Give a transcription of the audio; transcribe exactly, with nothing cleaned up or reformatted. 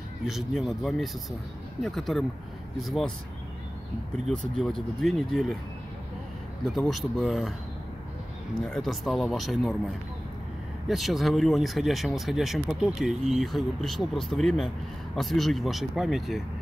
Ежедневно два месяца. Некоторым из вас придется делать это две недели для того, чтобы это стало вашей нормой. Я сейчас говорю о нисходящем восходящем потоке, и пришло просто время освежить в вашей памяти.